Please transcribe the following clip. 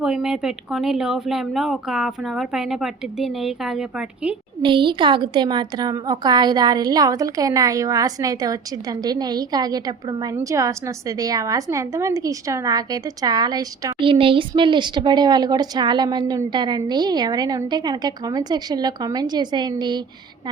పొయ్యి మీద పెట్టుకొని లో ఫ్లేమ్లో ఒక half an hour పైన పట్టిద్ది నెయ్యి కాగేపాటికి. నెయ్యి కాగితే మాత్రం ఒక 5-6 ఇళ్ళు అవతలకైనా ఈ వాసన అయితే వచ్చిద్దండి. నెయ్యి కాగేటప్పుడు మంచి వాసన వస్తుంది. ఆ వాసన ఎంతమందికి ఇష్టం? నాకైతే చాలా ఇష్టం. ఈ నెయ్యి స్మెల్ ఇష్టపడే వాళ్ళు కూడా చాలా మంది ఉంటారండి. ఎవరైనా ఉంటే కనుక కామెంట్ సెక్షన్లో కామెంట్ చేసేయండి.